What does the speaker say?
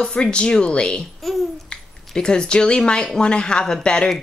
For Julie. Because Julie might want to have a better